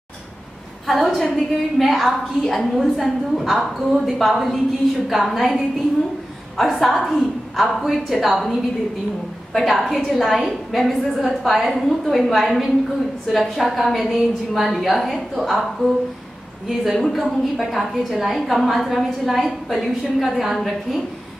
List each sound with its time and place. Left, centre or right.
0.8 s a woman's voice: centre
16.9 s a woman's voice: centre